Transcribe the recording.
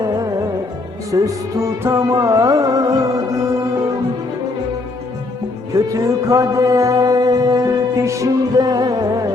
Söz tutamadım. Kötü kader peşimde.